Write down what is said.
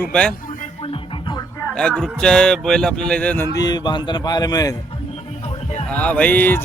Group आहे. या ग्रुपच्या बैल आपल्याला इथे नंदी बांधताना पाहायला मिळेल. हा भाई.